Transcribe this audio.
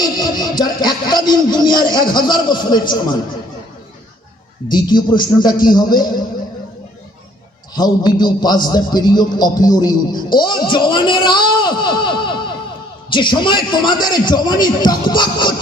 যার একটা দিন দুনিয়ার 1000 বছরের সমান। দ্বিতীয় প্রশ্নটা কি হবে? How did you pass the period of your youth? ও জওয়ানেরা, যে সময় তোমাদের জওয়ানি টকবক।